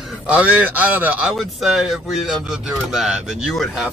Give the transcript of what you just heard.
I mean, I don't know. I would say if we ended up doing that, then you would have